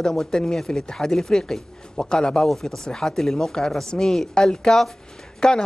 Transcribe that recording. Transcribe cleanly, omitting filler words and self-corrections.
والتنمية في الاتحاد الإفريقي. وقال باو في تصريحات للموقع الرسمي الكاف: كان.